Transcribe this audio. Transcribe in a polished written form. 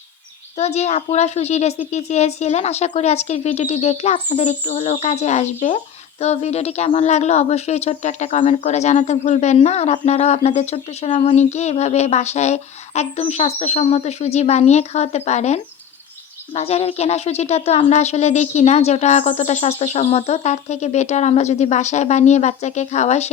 তো যে আপুরা সুজি রেসিপি চেয়েছিলেন, আশা করি আজকের ভিডিওটি দেখলে আপনাদের একটু হলেও কাজে আসবে। তো ভিডিওটি কেমন লাগলো অবশ্যই ছোট্ট একটা কমেন্ট করে জানাতে ভুলবেন না। আর আপনারাও আপনাদের ছোট্ট সোনামণিকে এভাবে বাসায় একদম স্বাস্থ্যসম্মত সুজি বানিয়ে খাওয়াতে পারেন। বাজারের কেনা সুজিটা তো আমরা আসলে দেখি না যে ওটা কতটা স্বাস্থ্যসম্মত, তার থেকে বেটার আমরা যদি বাসায় বানিয়ে বাচ্চাকে খাওয়াই।